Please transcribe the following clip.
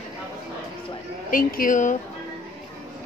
This one. Thank you.